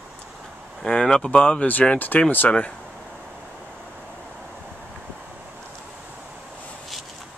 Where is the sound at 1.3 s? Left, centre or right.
Left.